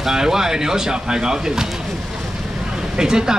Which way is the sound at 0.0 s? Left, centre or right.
Centre.